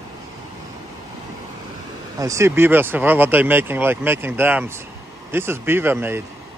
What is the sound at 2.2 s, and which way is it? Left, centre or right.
Speech, centre.